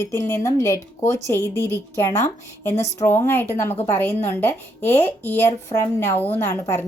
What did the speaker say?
നിന്നും let go ചെയ്തിരിക്കണം എന്ന് സ്ട്രോങ് ആയിട്ട് നമുക്ക് പറയുന്നുണ്ട്. A year from now എന്നാണ്.